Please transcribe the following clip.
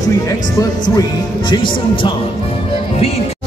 Expert 3, Jason Tan. Lead.